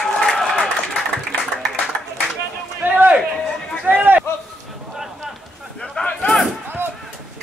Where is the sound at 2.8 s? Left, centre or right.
Right.